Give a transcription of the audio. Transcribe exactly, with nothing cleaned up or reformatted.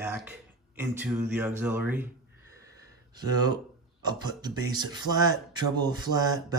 Back into the auxiliary. So I'll put the bass at flat, treble flat,